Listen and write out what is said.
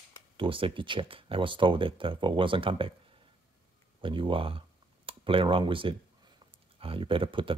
Do a safety check. I was told that for Wilson Compact, when you play around with it, you better put the